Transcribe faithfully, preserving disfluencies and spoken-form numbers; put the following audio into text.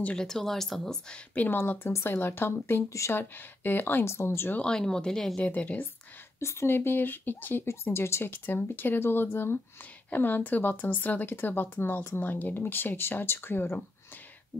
Zincirle tığlarsanız benim anlattığım sayılar tam denk düşer. E, aynı sonucu, aynı modeli elde ederiz. Üstüne bir, iki, üç zincir çektim. Bir kere doladım. Hemen tığ battının, sıradaki tığ battının altından girdim. İkişer ikişer çıkıyorum.